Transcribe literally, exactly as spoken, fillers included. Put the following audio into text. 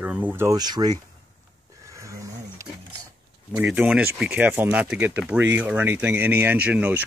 Remove those three. When you're doing this, be careful not to get debris or anything in the engine. Those